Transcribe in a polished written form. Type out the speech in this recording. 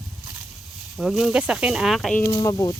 Huwag niyong gasakin ah, kainin mo mabuti.